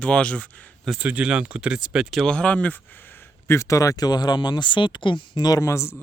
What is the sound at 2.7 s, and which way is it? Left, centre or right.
Speech, left.